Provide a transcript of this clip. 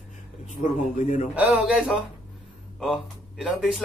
Forma mo ganyan, no? Oh, guys, oh. Oh, ilang days.